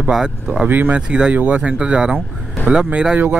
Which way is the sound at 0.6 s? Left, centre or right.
Right.